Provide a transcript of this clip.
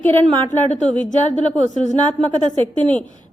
కిరణ్ మాట్లాడుతూ విద్యార్థులకు సృజనాత్మకత శక్తిని